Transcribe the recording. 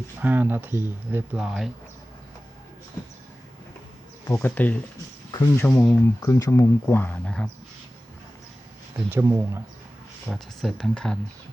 15 นาทีเรียบร้อย ปกติครึ่งชั่วโมง ครึ่งชั่วโมงกว่านะครับ เป็นชั่วโมงอะกว่าจะเสร็จทั้งคัน